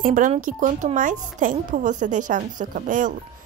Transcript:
Lembrando que quanto mais tempo você deixar no seu cabelo,